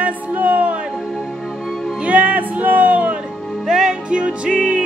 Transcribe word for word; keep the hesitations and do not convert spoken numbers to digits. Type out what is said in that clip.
Yes, Lord. Yes, Lord. Thank you, Jesus.